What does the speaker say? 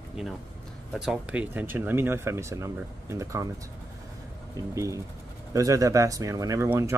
You know, let's all pay attention. Let me know if I miss a number in the comments. Those are the best, man. When everyone